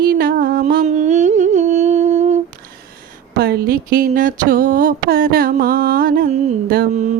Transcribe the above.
నామం పలికినచో పరమానందం.